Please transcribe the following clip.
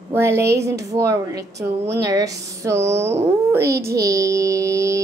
Well, it isn't a forward, it's a winger, so it is.